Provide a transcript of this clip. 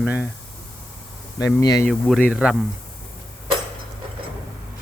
นะ ได้เมียอยู่บุรีรัมย์